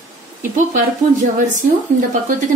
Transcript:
இப்போ பருப்பும் ஜவ்வரிசியும் இந்த பக்குவத்துக்கு.